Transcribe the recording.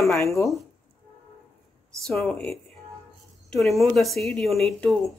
Mango. So to remove the seed, you need to